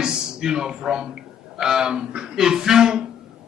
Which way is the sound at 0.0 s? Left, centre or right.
Centre.